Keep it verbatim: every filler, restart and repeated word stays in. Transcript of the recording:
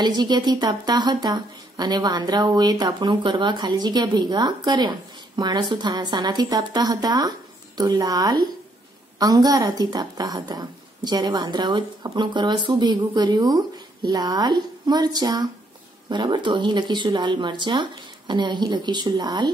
ખાલી જગ્યાથી તાપતા હતા અને વાંદરાઓએ તાપણું કરવા ખાલી જગ્યા ભેગા કર્યા. માણસો શાનાથી તાપતા હતા? તો લાલ અંગારાથી તાપતા હતા. જ્યારે વાંદરાઓએ તાપણું કરવા શું ભેગું કર્યું? લાલ મરચા. બરાબર? તો અહીં લખીશું લાલ મરચા અને અહીં લખીશું લાલ.